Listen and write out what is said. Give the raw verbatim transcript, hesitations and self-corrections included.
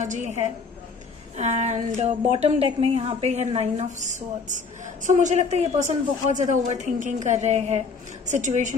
है and bottom deck में यहाँ पे है nine of swords. सो मुझे लगता है ये पर्सन बहुत ज़्यादा ओवर थिंकिंग कर रहे हैं सिचुएशन।